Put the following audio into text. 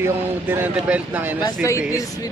Yung dinedevelop ng NSTP Basta it deals with